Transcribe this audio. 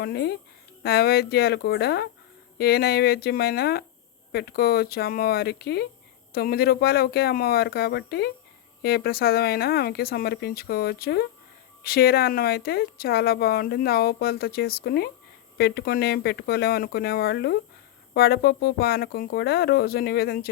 నైవేద్యాలు కూడా ఏ నైవేద్యమైనా పెట్టుకోవచ్చు అమ్మవారికి. 9 రూపాయలు ఒకే అమ్మవారు కాబట్టి ఏ ప్రసాదమైనా ఆమెకి సమర్పించుకోవచ్చు. క్షీరాన్నం అయితే చాలా బాగుంటుంది. ఆవు పాలతో చేసుకుని పెట్టుకుని ఏం పెట్టుకోలేము అనుకునేవాళ్ళు వడపప్పు పానకం కూడా రోజు నివేదన.